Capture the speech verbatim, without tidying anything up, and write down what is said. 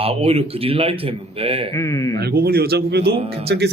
아, 오히려 그린 라이트 했는데. 음. 알고 보니 여자 후배도 아. 괜찮게.